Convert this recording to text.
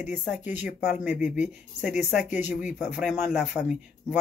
De ça que je parle, mes bébés. C'est de ça que je vis vraiment, la famille.